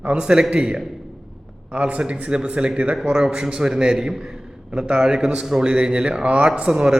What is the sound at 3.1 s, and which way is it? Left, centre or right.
A man's voice, centre.